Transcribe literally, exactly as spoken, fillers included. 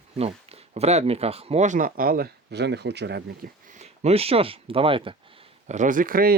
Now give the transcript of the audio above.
Ну, в редміках можна, але вже не хочу редміків. Ну і що ж, давайте розікриємо.